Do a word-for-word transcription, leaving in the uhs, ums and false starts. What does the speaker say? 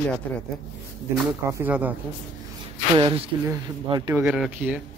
आते रहते हैं, दिन में काफ़ी ज़्यादा आते हैं। तो यार इसके लिए बाल्टी वगैरह रखी है।